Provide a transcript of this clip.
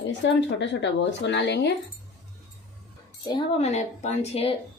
इसका हम छोटा छोटा बॉल्स बना लेंगे। तो यहाँ पर मैंने 5-6